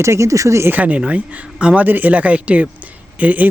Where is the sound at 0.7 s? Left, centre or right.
Right.